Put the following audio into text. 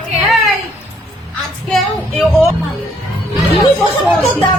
আজকেও ও।